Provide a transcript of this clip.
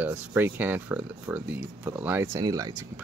Spray can for the lights, any lights you can.